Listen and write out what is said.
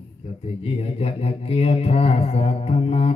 សតិយាចនគាថាសទ្ធមា